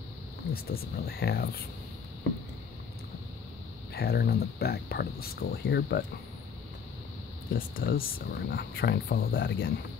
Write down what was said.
This doesn't really have pattern on the back part of the skull here, but this does, so we're gonna try and follow that again.